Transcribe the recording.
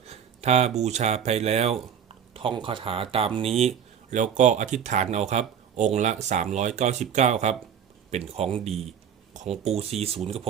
ถ้าบูชาไปแล้ว ท่องคาถาตามนี้ แล้วก็อธิษฐานเอาครับ องค์ละ 399 ครับ เป็นของดีของปู่40ครับผม